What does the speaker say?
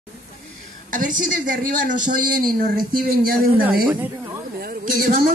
A ver si desde arriba nos oyen y nos reciben ya de una vez, que llevamos.